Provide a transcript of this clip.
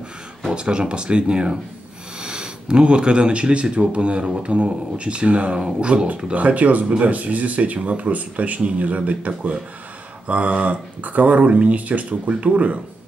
Вот, скажем, последние... Ну вот, когда начались эти open air, вот оно очень сильно ушло туда. Хотелось бы, да, в связи с этим вопрос уточнения задать такое. А какова роль Министерства культуры?